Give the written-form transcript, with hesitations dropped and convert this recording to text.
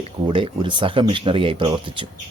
കൂടെ ഒരു സഹമിഷണറിയായി പ്രവർത്തിച്ചു.